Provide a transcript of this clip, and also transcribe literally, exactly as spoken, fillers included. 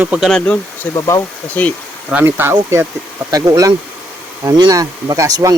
Pagka na doon sa ibabaw kasi maraming tao kaya ti- patago lang. Alam niyo na, baka aswang.